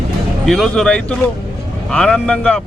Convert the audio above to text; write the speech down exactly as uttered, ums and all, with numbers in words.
ఈరోజు రైతులు ఆనందంగా.